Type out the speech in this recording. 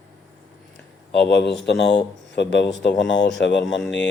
অব্যবস্থাপনা ও সেবার মান নিয়ে।